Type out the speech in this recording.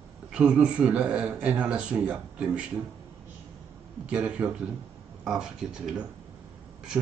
Tuzlu suyla enhalasyon yap demişti. Gerek yok dedim. Afrika.